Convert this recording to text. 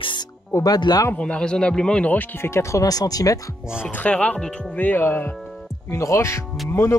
Au bas de l'arbre, on a raisonnablement une roche qui fait 80 cm. Wow. C'est très rare de trouver une roche mono.